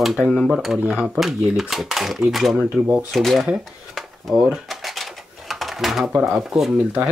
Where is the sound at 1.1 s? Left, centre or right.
Centre.